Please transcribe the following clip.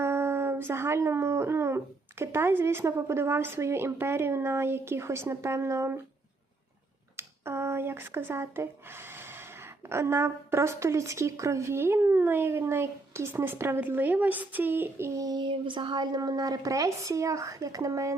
В загальному, ну, Китай, звісно, побудував свою імперію на якихось, напевно, як сказати, на просто людській крові, на якійсь несправедливості і в загальному на репресіях, як на мене.